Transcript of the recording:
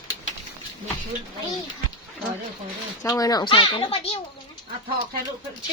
ค่อยเด้อ ค่อยเด้อ สองเอื้อยน้องซ่อยกัน อ่ะ ถอกใส่ลูก